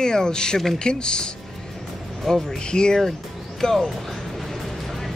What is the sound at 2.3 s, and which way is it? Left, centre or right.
Speech, centre.